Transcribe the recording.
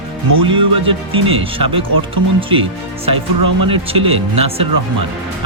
মৌলভীবাজার ৩-এ সাবেক অর্থমন্ত্রী সাইফুর রহমানের ছেলে নাসের রহমান।